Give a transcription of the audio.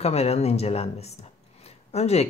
Kameranın incelenmesine. Öncelikle